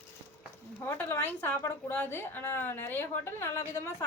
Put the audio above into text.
ஹோட்டலில் வாங்கி சாப்பிடக்கூடாது. ஆனால் நிறைய ஹோட்டல் நல்ல விதமாக.